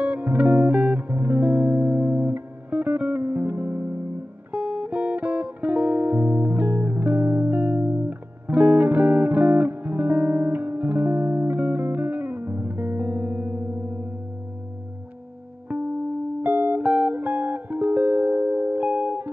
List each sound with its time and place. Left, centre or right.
0.0 s music: right
4.5 s guitar: right
15.7 s music: right